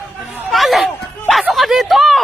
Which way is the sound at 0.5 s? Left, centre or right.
Centre.